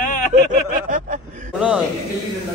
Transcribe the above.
ना।